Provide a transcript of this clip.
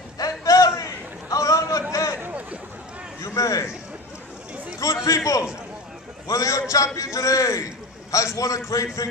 And bury our honored dead. You may. Good people, whether your champion today has won a great victory.